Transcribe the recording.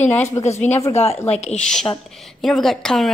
Nice because we never got like a shut. We never got Kamen.